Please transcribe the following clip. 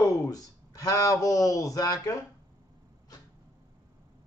Pavel Zacha.